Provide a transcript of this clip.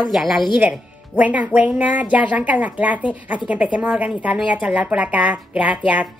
Claudia, la líder. Buenas, buenas, ya arrancan las clases, así que empecemos a organizarnos y a charlar por acá. Gracias.